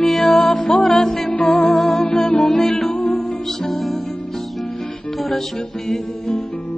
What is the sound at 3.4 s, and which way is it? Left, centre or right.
Music, centre.